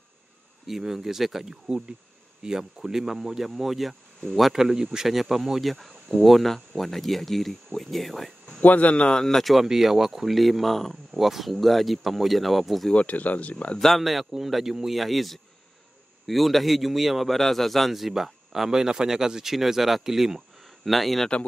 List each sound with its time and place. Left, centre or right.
0.7 s speech: centre
4.6 s a man's voice: centre
8.6 s speech: left
9.1 s speech: centre
9.5 s a man's voice: centre
12.9 s speech: left
13.7 s a man's voice: centre